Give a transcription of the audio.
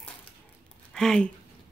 Hi.